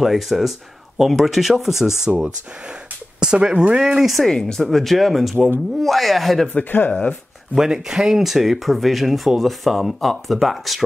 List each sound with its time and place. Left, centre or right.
0.0 s speech: centre
3.4 s speech: centre
4.0 s speech: centre
4.3 s speech: centre
6.5 s speech: left
6.9 s speech: left
7.5 s speech: centre